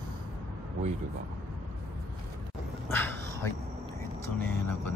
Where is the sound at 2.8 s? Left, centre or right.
Centre.